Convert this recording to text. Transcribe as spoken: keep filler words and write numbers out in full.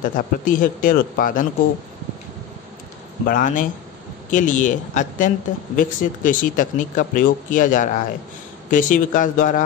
तथा प्रति हेक्टेयर उत्पादन को बढ़ाने के लिए अत्यंत विकसित कृषि तकनीक का प्रयोग किया जा रहा है। कृषि विकास द्वारा।